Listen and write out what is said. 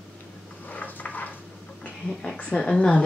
Okay, excellent. And now